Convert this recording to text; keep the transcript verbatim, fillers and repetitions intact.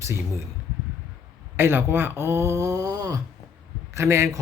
สี่หมื่น ไอเราก็ว่า อ๋อ คะแนน